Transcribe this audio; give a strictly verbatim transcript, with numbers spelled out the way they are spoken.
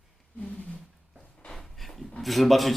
Proszę zobaczyć.